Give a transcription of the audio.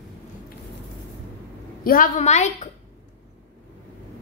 You have a mic?